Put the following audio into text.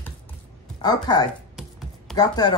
Okay, got that.